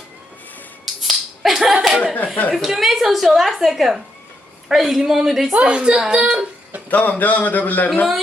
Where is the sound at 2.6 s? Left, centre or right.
Centre.